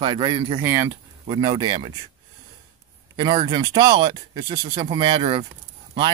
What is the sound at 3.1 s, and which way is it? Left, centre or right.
Speech, centre.